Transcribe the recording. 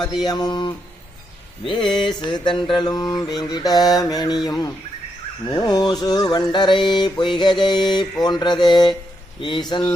மதியமும் வீசு தென்றலும் வீங்கிட மேனியும் மூசு வண்டரை பொய்கஜை போன்றதே ஈசன்.